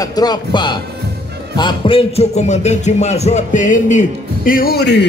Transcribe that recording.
Tropa. À frente o comandante Major PM Yuri.